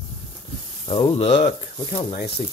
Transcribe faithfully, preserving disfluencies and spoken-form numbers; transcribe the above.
Oh, look. Look how nicely